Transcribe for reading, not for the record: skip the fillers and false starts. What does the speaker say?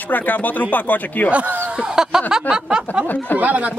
Pra cá, bota no pacote aqui, ó. Vai, lagarto.